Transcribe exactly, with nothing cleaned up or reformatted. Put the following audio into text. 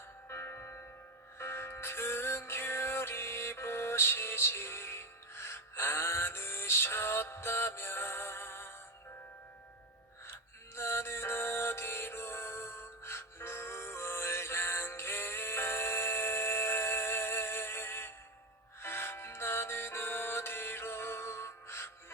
긍휼히 보시지 않으셨다면 나는 어디로 무얼 향해, 나는 어디로.